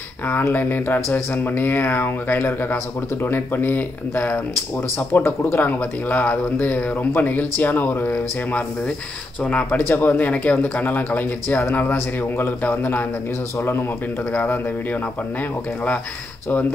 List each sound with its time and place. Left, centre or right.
0.3 s speech: left
9.7 s speech: left
13.6 s speech: left